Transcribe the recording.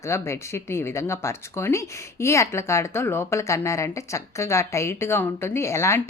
బెడ్షీట్ని ఈ విధంగా పరుచుకొని ఈ అట్లకాడతో లోపలికి అన్నారంటే చక్కగా టైట్గా ఉంటుంది. ఎలాంటి